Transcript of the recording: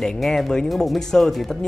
Để nghe với những bộ mixer thì tất nhiên.